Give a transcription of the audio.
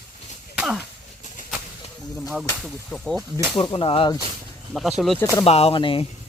Amo gid ang mga gusto-gusto ko. Before ko nakasulod sa trabaho nga ni.